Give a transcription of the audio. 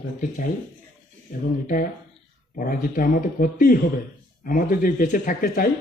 করতে চাই এবং এটা পরাজিত আমাদের করতেই হবে। আমাদের যদি বেঁচে থাকতে চাই।